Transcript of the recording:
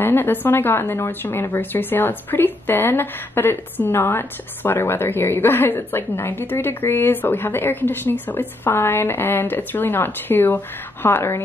And this one I got in the Nordstrom anniversary sale. It's pretty thin, but it's not sweater weather here, you guys. It's like 93 degrees, but we have the air conditioning, so it's fine, and it's really not too hot or anything.